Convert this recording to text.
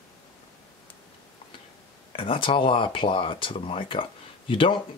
And that's all I apply to the mica. You don't